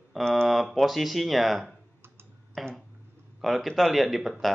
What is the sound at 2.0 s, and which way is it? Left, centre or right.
Clicking, right.